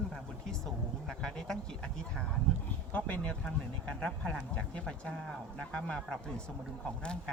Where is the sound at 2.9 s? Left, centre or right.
Left.